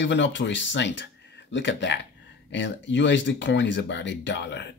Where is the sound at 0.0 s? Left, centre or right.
Left.